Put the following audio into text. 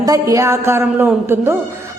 ఏ ఆకారంలో ఉంటుందో.